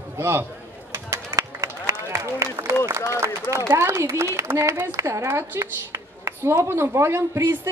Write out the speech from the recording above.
Da. Da li vi, nevesta Račić, slobodnom voljom pristajete